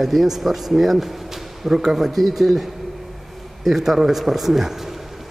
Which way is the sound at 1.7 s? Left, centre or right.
Centre.